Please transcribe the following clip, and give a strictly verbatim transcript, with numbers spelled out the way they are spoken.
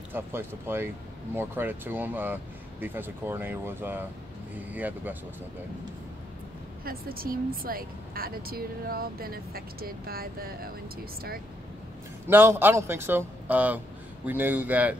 Tough place to play. More credit to him. Uh, defensive coordinator was uh, he, he had the best of us that day. Has the team's like attitude at all been affected by the oh and two start? No, I don't think so. Uh, we knew that.